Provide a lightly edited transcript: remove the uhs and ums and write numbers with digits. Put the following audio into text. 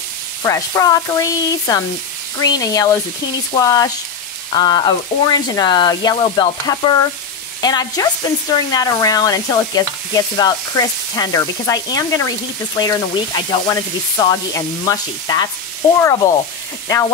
Fresh broccoli, some green and yellow zucchini squash, an orange and a yellow bell pepper. And I've just been stirring that around until it gets about crisp tender, because I am going to reheat this later in the week. I don't want it to be soggy and mushy. That's horrible. Now,